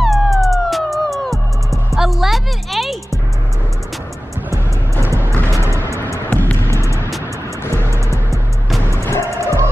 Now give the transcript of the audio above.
11-8.